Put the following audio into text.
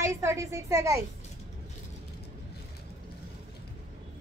Size 36 है guys.